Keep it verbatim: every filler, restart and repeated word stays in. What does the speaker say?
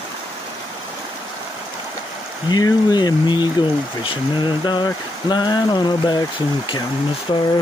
You and me go fishing in the dark, lying on our backs and counting the stars.